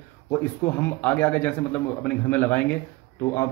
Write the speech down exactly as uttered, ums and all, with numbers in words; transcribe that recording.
और इसको हम आगे आगे जैसे मतलब अपने घर में लगाएंगे तो आप।